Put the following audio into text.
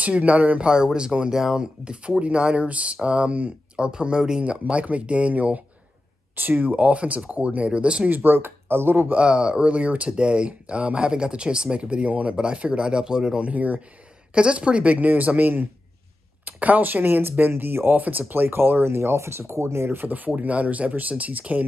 YouTube, Niner Empire, what is going down? The 49ers are promoting Mike McDaniel to offensive coordinator. This news broke a little earlier today. I haven't got the chance to make a video on it, but I figured I'd upload it on here because it's pretty big news. I mean, Kyle Shanahan's been the offensive play caller and the offensive coordinator for the 49ers ever since he's came